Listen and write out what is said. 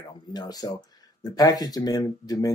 You know, so the package dimension.